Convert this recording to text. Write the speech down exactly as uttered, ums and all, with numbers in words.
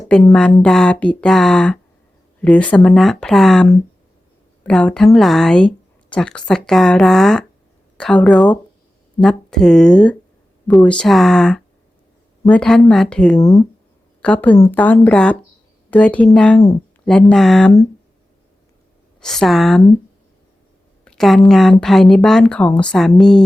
เป็นมารดาบิดา หรือสมณพราหมณ์ เราทั้งหลายจักสักการะ เคารพ นับถือ บูชา เมื่อท่านมาถึง ก็พึงต้อนรับด้วยที่นั่งและน้ำ สาม การงานภายในบ้านของสามี